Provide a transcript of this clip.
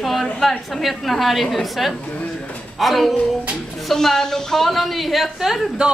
För verksamheterna här i huset. Som är lokala nyheter,